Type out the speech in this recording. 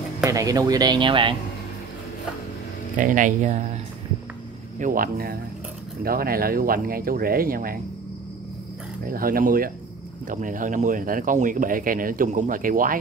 Cây này cây nuôi đen nha các bạn. Cây này cái hoành đó, cái này là cái hoành ngay chỗ rễ nha các bạn. Đấy là hơn 50 á. Cọng này là hơn 50, tại nó có nguyên cái bệ. Cây này nói chung cũng là cây quái.